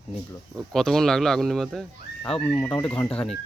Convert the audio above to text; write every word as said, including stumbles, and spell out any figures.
নিভলো। কতক্ষণ লাগলো আগুন নেভাতে? তাও মোটামুটি ঘন্টাখানিক।